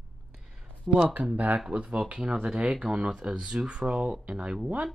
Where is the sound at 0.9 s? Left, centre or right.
Right.